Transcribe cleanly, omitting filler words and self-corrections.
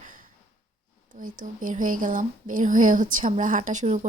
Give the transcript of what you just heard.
তো এই তো বের হয়ে গেলাম। বের হয়ে হচ্ছে আমরা হাঁটা শুরু।